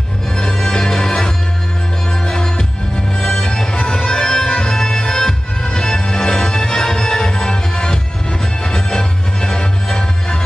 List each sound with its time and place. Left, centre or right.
0.4 s music: left